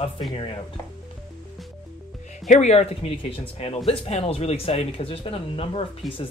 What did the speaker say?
Of figuring out. Here we are at the communications panel. This panel is really exciting because there's been a number of pieces.